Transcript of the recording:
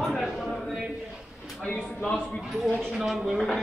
That one over there. I used it last week to auction on where we're going.